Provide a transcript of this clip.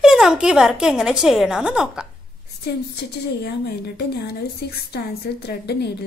ഇനി നമുക്ക് ഈ വർക്ക് എങ്ങനെ ചെയ്യണമെന്ന് നോക്കാം. സ്റ്റെം സ്റ്റിച്ച് ചെയ്യാൻ വേണ്ടിയിട്ട് ഞാനൊരു 6 സ്ട്രാൻഡ്സിൽ ത്രെഡ് നീഡിൽ.